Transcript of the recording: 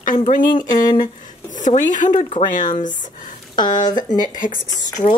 I'm bringing in 300 grams of Knit Picks Stroll.